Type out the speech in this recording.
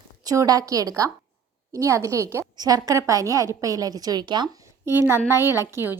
ചൂടാക്കിയെടുക്കാം. ഇനി അതിലേക്ക് ശർക്കര പാനി അരിപ്പയിൽ അരിച്ചൊഴിക്കാം. ഇനി നന്നായി ഇളക്കി.